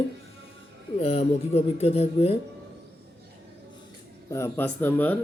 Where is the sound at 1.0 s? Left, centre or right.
Left.